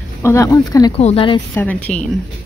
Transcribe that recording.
Oh, that one's kind of cool. That is 17.